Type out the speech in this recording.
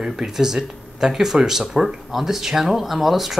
Repeat visit. Thank you for your support. On this channel, I'm always